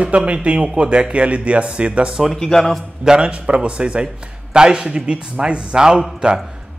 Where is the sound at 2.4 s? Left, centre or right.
Centre.